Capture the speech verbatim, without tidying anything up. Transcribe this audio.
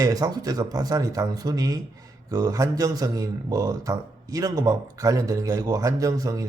상속재산 파산이 단순히 그 한정승인 뭐 당, 이런 것만 관련되는 게 아니고 한정승인.